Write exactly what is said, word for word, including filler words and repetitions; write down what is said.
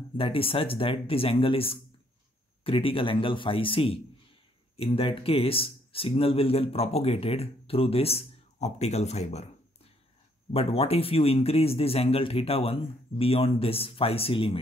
That is such that this angle is critical angle phi c. In that case, signal will get propagated through this optical fiber. But what if you increase this angle theta one beyond this phi c limit?